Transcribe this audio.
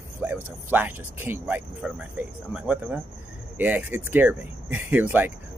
It was a flash just came right in front of my face. I'm like, what the fuck? Yeah, it scared me. It was like,